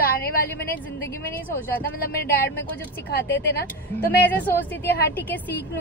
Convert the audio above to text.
आने वाली मैंने जिंदगी में नहीं सोचा था। मतलब मेरे डैड मेरे को जब सिखाते थे ना तो मैं ऐसे सोचती थी हाँ ठीक है सीख।